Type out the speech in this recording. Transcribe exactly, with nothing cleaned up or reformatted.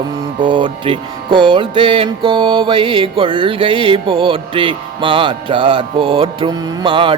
போற்றி, கோள்தேன் கோவை கொள்கை போற்றி, மாற்றார் போற்றும்.